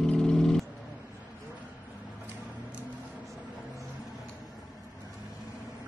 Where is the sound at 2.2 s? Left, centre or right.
Right.